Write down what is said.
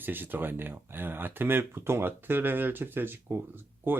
칩셋이 들어가 있네요. 예, 아트멜, 보통 아트렐 칩셋이 있고.